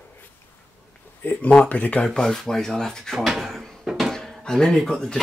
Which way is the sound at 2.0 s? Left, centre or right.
Centre.